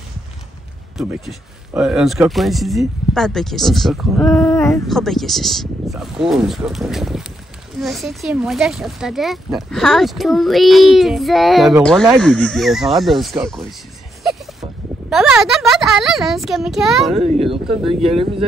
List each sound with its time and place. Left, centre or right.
0.9 s speech: centre
18.0 s speech: centre